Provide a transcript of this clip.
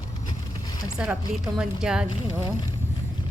Ang sarap dito mag-jogging, oh.